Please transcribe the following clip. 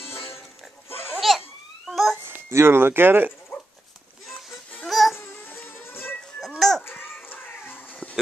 You want to look at it?